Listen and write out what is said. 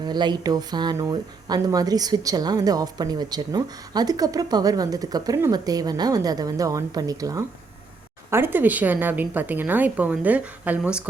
லைட்டோ ஃபேனோ அந்த மாதிரி சுவிட்செல்லாம் வந்து ஆஃப் பண்ணி வச்சிடணும். அதுக்கப்புறம் பவர் வந்ததுக்கப்புறம் நம்ம தேவைன்னா வந்து அதை வந்து ஆன் பண்ணிக்கலாம். அடுத்த விஷயம் என்ன அப்படின்னு பார்த்தீங்கன்னா, இப்போ வந்து ஆல்மோஸ்ட்